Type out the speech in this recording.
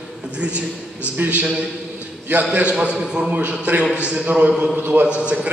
Вдвічі збільшений. Я теж вас інформую, що три об'їзні дороги будуть будуватися. Це.